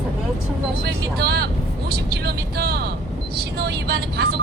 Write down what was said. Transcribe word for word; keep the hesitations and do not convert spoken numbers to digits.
오백 미터 앞 오십 킬로미터 신호 위반 과속.